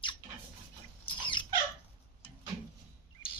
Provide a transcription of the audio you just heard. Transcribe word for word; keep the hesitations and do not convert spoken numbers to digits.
(no speech)